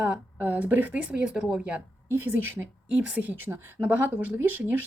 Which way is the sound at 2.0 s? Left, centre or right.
Right.